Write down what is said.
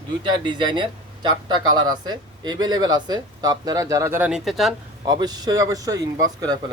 দুইটা ডিজাইনের চারটা কালার আছে, এভেলেবেল আছে। তো আপনারা যারা যারা নিতে চান অবশ্যই অবশ্যই ইনবক্স করে ফেলেন।